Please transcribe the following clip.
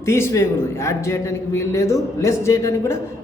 తీసివేయకూడదు. Add చేయడానికి వీలు లేదు, లెస్ చేయడానికి కూడా.